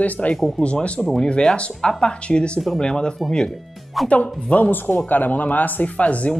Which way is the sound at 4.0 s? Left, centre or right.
Centre.